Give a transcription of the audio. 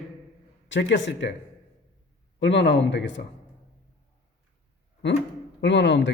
제꼈을 때 얼마 나오면 되겠어? 응? 얼마 나오면 되겠어?